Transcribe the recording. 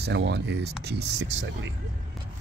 Center one is T6, I believe.